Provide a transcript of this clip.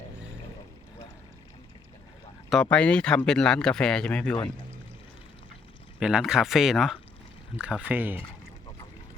ต่อไปนี่ทำเป็นร้านกาแฟใช่ไหมพี่อ้น เป็นร้านคาเฟ่เนาะร้านคาเฟ่